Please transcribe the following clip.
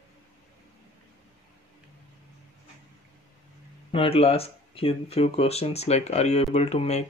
Now it will ask you a few questions like, are you able to make